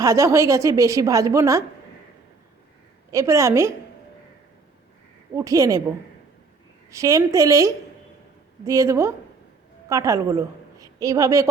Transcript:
ভাজা হয়ে গেছে, বেশি ভাজবো না। এরপরে আমি উঠিয়ে নেব। সেম তেলেই দিয়ে দেবো কাঁঠালগুলো। এইভাবে।